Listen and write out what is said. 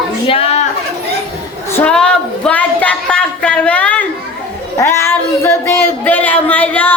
ইয়া সব বাচ্চা তাক করবেন আর যদি দেরে মাইরা।